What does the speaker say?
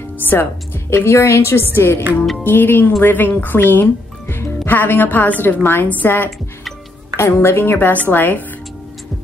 So if you're interested in eating, living clean, having a positive mindset, and living your best life,